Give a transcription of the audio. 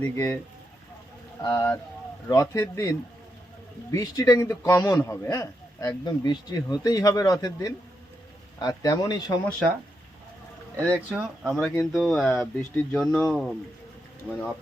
দিকে। আর রথের দিন বৃষ্টিটা কিন্তু কমন হবে, হ্যাঁ, একদম বৃষ্টি হতেই হবে রথের দিন। আর তেমনই সমস্যা, এ দেখছো আমরা কিন্তু বৃষ্টির জন্য মানে।